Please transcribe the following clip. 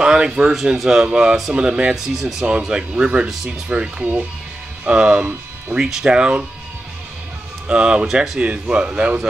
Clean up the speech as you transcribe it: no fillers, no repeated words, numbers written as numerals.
Symphonic versions of some of the Mad Season songs, like River of Deceit's very cool. Reach Down, which actually is what that was.